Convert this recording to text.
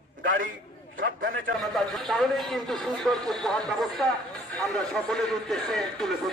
গাড়ি সাবধানে চালানো, তাহলেই কিন্তু সুন্দর পরিবহন ব্যবস্থা আমরা সকলের উদ্দেশ্যে তুলে ধরতে।